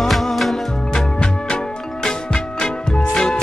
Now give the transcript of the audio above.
So.